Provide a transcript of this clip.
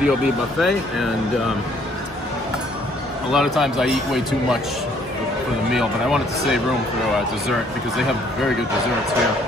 B.O.B. Buffet, and a lot of times I eat way too much for the meal, but I wanted to save room for dessert because they have very good desserts here.